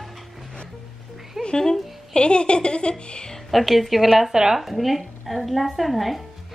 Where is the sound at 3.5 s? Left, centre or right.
Centre.